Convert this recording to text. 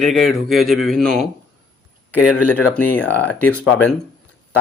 Career গাইডে ঢুকে যে বিভিন্ন ক্যারিয়ার রিলেটেড আপনি টিপস পাবেন।